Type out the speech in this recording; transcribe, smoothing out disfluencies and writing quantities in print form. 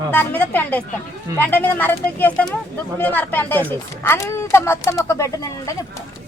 దాని మీద పెండ వేస్తాం. పెండ మీద మర దుక్కి వేస్తాము, దుక్కు మీద మర పెండ వేసి అంత మొత్తం ఒక బెడ్ నిండా నింపుతాం.